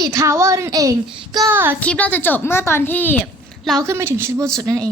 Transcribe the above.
Tower นั่นเอง ก็คลิปเราจะจบเมื่อตอนที่เราขึ้นไปถึงชั้นบนสุดนั่นเอง